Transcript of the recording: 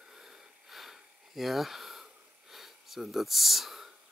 Yeah, so that's.